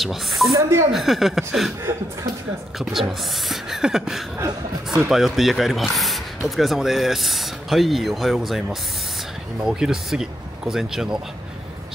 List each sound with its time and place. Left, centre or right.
0.0 s speech: centre
0.5 s speech: right
0.9 s speech: centre
2.8 s speech: centre